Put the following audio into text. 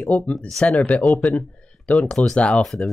Open center bit open. Don't close that off at the